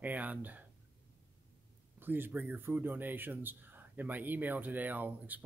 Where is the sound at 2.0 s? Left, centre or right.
Right.